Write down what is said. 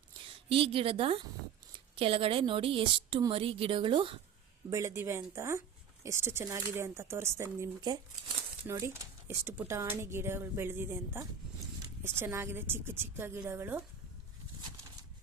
ಈ ಗಿಡದ ಕೆಳಗಡೆ ನೋಡಿ ಎಷ್ಟು ಮರಿ ಗಿಡಗಳು ಬೆಳೆದಿವೆ ಅಂತ, ಎಷ್ಟು ಚೆನ್ನಾಗಿದೆ ಅಂತ ತೋರಿಸ್ತೇನೆ ನಿಮಗೆ. ನೋಡಿ ಎಷ್ಟು ಪುಟಾಣಿ ಗಿಡಗಳು ಬೆಳೆದಿದೆ ಅಂತ, ಎಷ್ಟು ಚೆನ್ನಾಗಿದೆ ಚಿಕ್ಕ ಚಿಕ್ಕ ಗಿಡಗಳು.